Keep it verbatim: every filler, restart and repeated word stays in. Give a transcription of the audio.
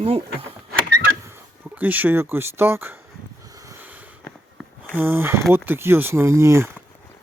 Ну, поки що якось так. Е, От такі основні.